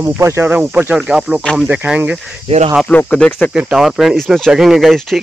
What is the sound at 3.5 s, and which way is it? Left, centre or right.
Speech, centre.